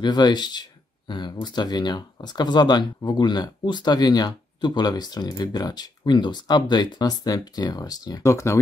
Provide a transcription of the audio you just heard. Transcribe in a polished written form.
Wejść w ustawienia paska zadań, w ogólne ustawienia. Tu po lewej stronie wybrać Windows Update, następnie właśnie do okna.